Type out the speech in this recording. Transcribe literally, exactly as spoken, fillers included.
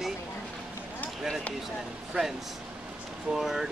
Relatives and friends for.